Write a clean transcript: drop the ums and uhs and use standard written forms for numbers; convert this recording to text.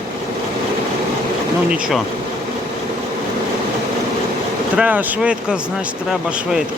Ну нічого. Треба швидко, значить, треба швидко.